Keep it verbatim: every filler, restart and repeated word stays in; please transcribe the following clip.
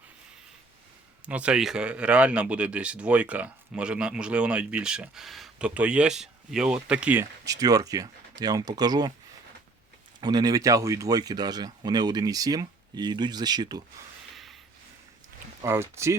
Ну, це їх реально буде десь двойка, може, на- можливо, навіть більше. Тобто є, є от такі четверки. Я вам покажу. Вони не витягують двойки навіть. Вони один і сім і йдуть в защиту. А ці.